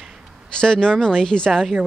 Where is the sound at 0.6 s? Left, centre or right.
Centre.